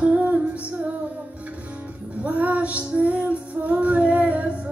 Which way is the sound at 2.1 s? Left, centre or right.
Right.